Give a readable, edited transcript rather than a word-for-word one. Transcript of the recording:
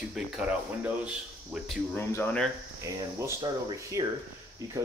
Two big cutout windows with two rooms on there, and we'll start over here because